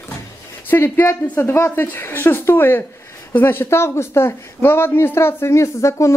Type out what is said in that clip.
Сегодня пятница, 26, значит, августа. Глава администрации вместо законного.